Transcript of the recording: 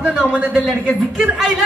Nomini dillarga zikr ayla.